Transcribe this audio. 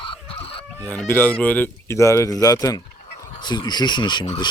Yani biraz böyle idare edin. Zaten siz üşürsünüz şimdi.